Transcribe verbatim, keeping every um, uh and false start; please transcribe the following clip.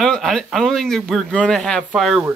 I don't, I, I don't think that we're gonna have fireworks.